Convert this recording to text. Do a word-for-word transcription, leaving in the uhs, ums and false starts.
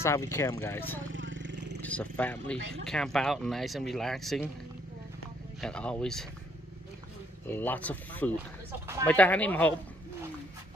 How we camp, guys. Just a family camp out, nice and relaxing, and always lots of food. មិនតានេះមកហូប។